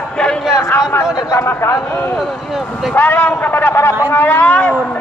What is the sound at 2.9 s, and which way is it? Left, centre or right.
A man's voice, left.